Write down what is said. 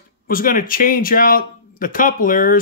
Was going to change out the couplers.